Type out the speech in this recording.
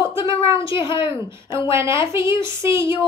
Put them around your home, and whenever you see your